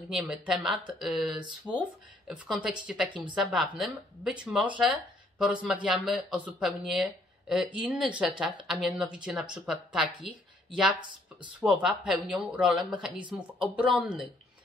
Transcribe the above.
Temat słów w kontekście takim zabawnym. Być może porozmawiamy o zupełnie innych rzeczach, a mianowicie na przykład takich, jak słowa pełnią rolę mechanizmów obronnych.